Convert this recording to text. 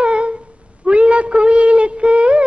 உள்ள குயிலுக்கு.